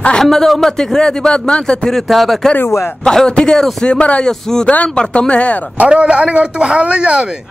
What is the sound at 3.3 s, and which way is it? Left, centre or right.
A man's voice, centre.